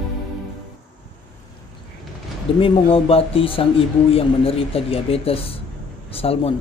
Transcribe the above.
Demi mengobati sang ibu yang menderita diabetes, Salmon.